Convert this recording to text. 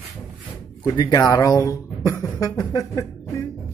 Kucing garong.